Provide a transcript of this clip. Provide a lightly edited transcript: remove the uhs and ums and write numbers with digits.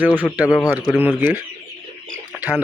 যে ওষুধটা ব্যবহার করি মুরগির ঠান্ডা।